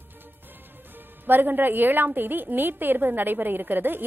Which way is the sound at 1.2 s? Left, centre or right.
Right.